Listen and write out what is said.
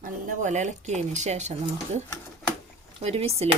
നല്ലപോലെ ഇളക്കിയതിന് ശേഷം നമുക്ക് ഒരു വിസിൽ.